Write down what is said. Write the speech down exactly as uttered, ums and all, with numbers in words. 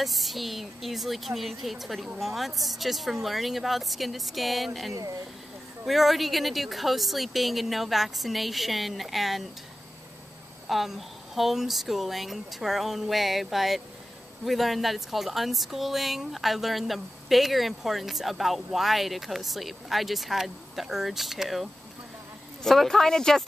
He easily communicates what he wants just from learning about skin to skin, and we were already going to do co-sleeping and no vaccination and um, homeschooling to our own way, but we learned that it's called unschooling. I learned the bigger importance about why to co-sleep. I just had the urge to. So it kind of just